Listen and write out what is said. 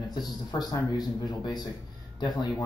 If this is the first time you're using Visual Basic, definitely you want